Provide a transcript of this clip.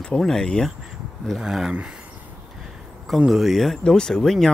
Phố này á, là con người á, đối xử với nhau.